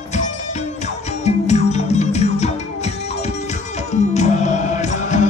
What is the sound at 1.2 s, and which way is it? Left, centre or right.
Music, left.